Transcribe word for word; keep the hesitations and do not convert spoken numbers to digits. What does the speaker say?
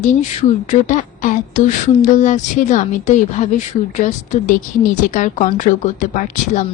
দিন সূর্যটা এত সুন্দর লাগছিল, আমি তো এভাবে সূর্যাস্ত দেখে নিজেকে আর কন্ট্রোল করতে পারছিলাম।